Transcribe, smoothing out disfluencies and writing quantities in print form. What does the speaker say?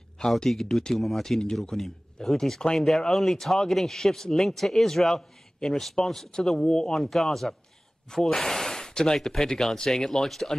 Haawutii gidduutti uumamaatiin hin jiru kuni. The Houthis claim they're only targeting ships linked to Israel in response to the war on Gaza. Before Tonight, the Pentagon saying it launched.